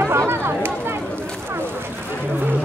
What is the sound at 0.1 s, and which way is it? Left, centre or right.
Chatter, right.